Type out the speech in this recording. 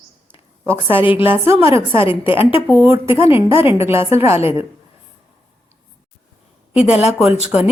ఒకసారి ఈ గ్లాసు, మరొకసారి ఇంతే, అంటే పూర్తిగా నిండా 2 గ్లాసులు రాలేదు. ఇది ఎలా కొలుచుకొని.